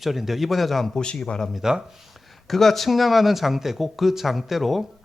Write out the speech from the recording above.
10절인데요. 이번에도 한번 보시기 바랍니다. 그가 측량하는 장대, 곧 그 장대로.